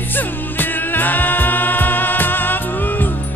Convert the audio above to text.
To the love.